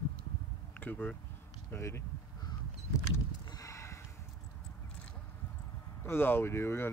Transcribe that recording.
Cooper, 80. That's all we do. We're gonna